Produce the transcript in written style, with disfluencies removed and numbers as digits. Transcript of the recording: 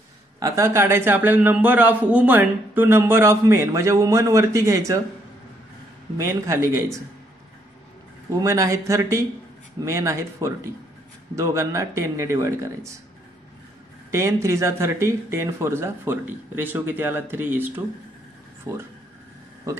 आता काढायचं आपल्याला number of woman to number of men, म्हणजे वुमन वरती घ्यायचं, मेन खाली घ्यायचं. वुमन आहेत 30, मेन आहेत 40, दोघांना 10ने डिवाइड करायचं. 10 3 जा 30, 10 4 जा 40. रेशो किती आला? 3:4. ओके.